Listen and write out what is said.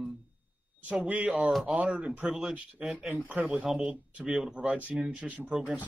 So we are honored and privileged and incredibly humbled to be able to provide senior nutrition programs.